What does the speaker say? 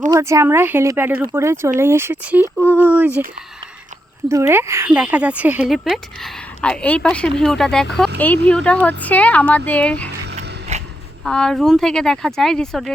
হচ্ছে আমরা হেলিপ্যাডের উপরে চলে এসেছি। ওই যে দূরে দেখা যাচ্ছে হেলিপ্যাড। আর এই পাশের ভিউটা দেখো, এই ভিউটা হচ্ছে আমাদের রুম থেকে দেখা যায় রিসোর্টের।